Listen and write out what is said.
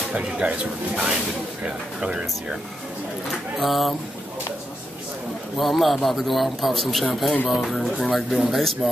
Because you guys were behind earlier in the year? Well, I'm not about to go out and pop some champagne bottles or anything like doing baseball.